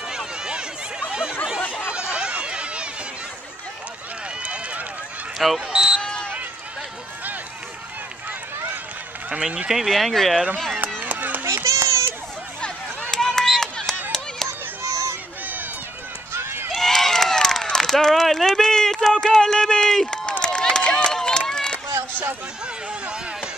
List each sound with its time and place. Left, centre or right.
0.1 s run: centre
1.8 s a sound: centre
4.4 s run: right
5.7 s speech: centre
6.0 s run: centre
9.3 s speech: right
9.7 s speech: centre
11.0 s run: right
11.4 s children playing: right
13.1 s chop: centre
14.8 s run: right
16.3 s run: right
16.7 s a sound: centre